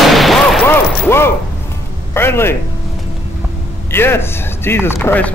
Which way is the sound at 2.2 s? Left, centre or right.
Centre.